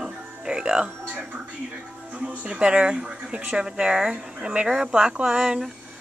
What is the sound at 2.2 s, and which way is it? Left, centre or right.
Speech, right.